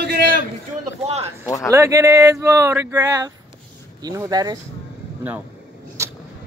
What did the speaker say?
Look at him! He's doing the floss. Look at his photograph. You know who that is? No.